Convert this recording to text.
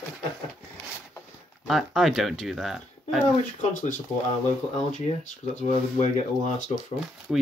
I don't do that. No, we should constantly support our local LGS, because that's where we get all our stuff from.